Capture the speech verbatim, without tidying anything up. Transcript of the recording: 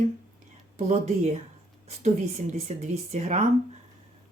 Плоди сто вісімдесят — двісті грам.